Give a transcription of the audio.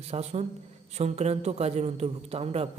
শাসন সংক্রান্ত কাজের অন্তর্ভুক্ত। আমরা।